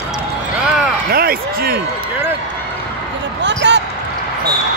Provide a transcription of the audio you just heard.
Yeah. Nice, G. Get it? Did it block up?